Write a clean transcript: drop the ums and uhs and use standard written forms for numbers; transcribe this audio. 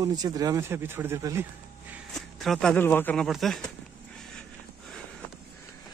नीचे दरिया में थे अभी थोड़ी देर पहले, थोड़ा पैदल वॉक करना पड़ता है।